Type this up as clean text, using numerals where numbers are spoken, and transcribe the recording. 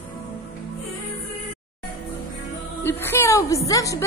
ال prix راهو بزاف.